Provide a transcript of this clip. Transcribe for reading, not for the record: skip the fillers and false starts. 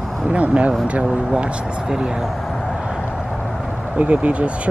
We don't know until we watch this video. We could be just